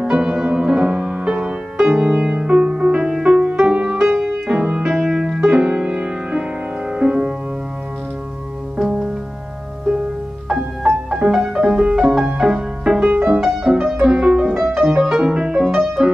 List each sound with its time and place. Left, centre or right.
0.0 s music: centre
11.2 s music: centre
13.1 s music: right
13.4 s music: centre